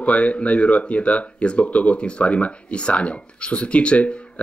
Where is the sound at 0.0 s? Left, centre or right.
Left.